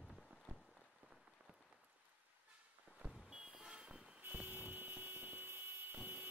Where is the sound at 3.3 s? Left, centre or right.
Centre.